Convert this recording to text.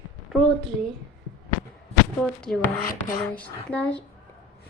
Rodri. Rodri var arkadaşlar.